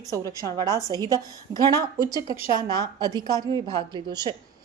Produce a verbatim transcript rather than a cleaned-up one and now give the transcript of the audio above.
સંરક્ષણ વડા સહિત ઘણા ઉચ્ચ કક્ષાના અધિકારીઓએ ભાગ લીધો છે.